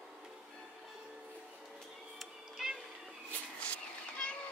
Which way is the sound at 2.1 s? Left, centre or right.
Centre.